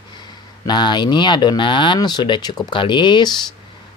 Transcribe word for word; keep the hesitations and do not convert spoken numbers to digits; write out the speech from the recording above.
Nah, ini adonan sudah cukup kalis.